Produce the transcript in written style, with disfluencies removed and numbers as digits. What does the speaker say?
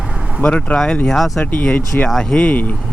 बरं, ट्रायल ह्यासाठी घ्यायची आहे.